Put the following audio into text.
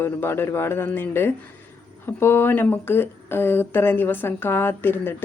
ഒരുപാട് ഒരുപാട് നന്ദിയുണ്ട്. അപ്പോൾ നമുക്ക് ഇത്രയും ദിവസം കാത്തിരുന്നിട്ട്.